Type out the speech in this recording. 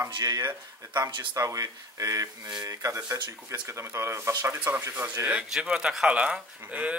Dzieje, tam gdzie stały KDT, czyli Kupieckie Domy Towarowe w Warszawie. Co tam się teraz dzieje? Gdzie była ta hala,